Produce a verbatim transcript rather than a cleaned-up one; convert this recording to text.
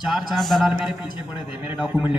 चार चार दलाल मेरे पीछे पड़े थे मेरे डॉक्यूमेंट।